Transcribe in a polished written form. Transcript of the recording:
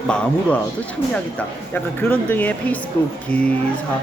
마음으로라도 참여하겠다. 약간 그런 등의 페이스북 기사.